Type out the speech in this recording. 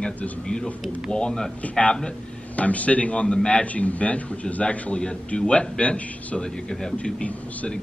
At this beautiful walnut cabinet. I'm sitting on the matching bench, which is actually a duet bench, so that you can have two people sitting.